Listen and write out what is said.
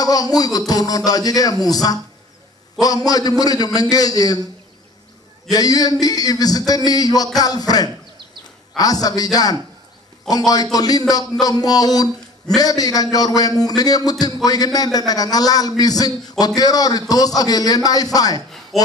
Komuch kotonondojigei Musa. Komwochi murenchu mengechen, ye iwendi ivisiteni your girlfriend, hasa vijana, ko ngoit olindok ndamwaun, maybe ka chorweng'ung nekemutin koik inendet nekang'alal mising kot keroritos ak kelen high five.